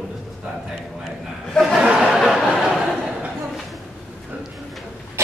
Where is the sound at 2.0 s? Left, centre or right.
Centre.